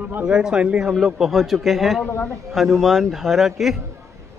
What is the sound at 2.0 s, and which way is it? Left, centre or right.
Speech, left.